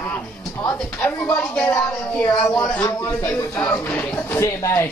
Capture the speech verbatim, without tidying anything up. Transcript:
All the Everybody get out of here. I want I want to be with you. See you, bye.